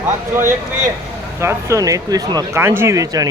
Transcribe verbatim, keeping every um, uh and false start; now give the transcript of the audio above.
સાતસો એકવીસ. સાતસો ને એકવીસમાં કાંજી વેચાણી.